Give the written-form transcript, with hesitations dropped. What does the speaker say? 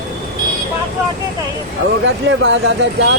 अहो, कसले 5 आता 4.